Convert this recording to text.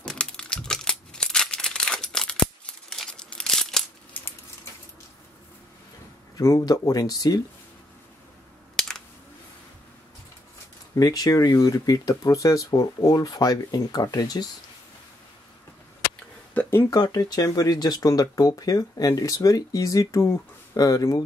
Remove the orange seal. Make sure you repeat the process for all 5 ink cartridges. The ink cartridge chamber is just on the top here, and it's very easy to remove.